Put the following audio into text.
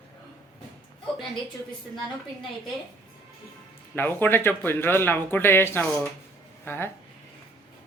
Okay అండి, చూపిస్తున్నాను pin అయితే. నవ్వుకుంటే చెప్పు, ఇన్ని రోజులు నవ్వుకుంటే చేసినావు. ఆ?